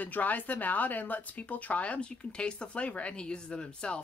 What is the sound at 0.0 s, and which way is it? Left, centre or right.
Speech, left.